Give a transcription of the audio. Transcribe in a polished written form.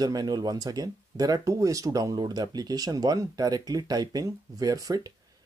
Manual once again. There are two ways to download the application. One, directly typing WearFit.